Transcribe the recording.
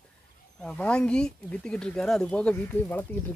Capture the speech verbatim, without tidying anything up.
வாங்கி விற்றுக்கிட்டு இருக்காரு. அது போக வீட்லேயும் வளர்த்திக்கிட்டு.